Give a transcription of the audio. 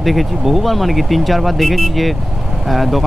দেখেছি, বহুবার মানে কি 3-4 বার দেখেছি যে দোকান।